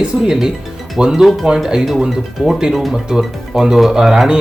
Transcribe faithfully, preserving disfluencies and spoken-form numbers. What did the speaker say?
ಮೈಸೂರಿಯಲ್ಲಿ ಒಂದು ಪಾಯಿಂಟ್ ಐದು ಒಂದು ಕೋಟಿ ರು ಮತ್ತು ಒಂದು ಆ, ರಾಣಿ.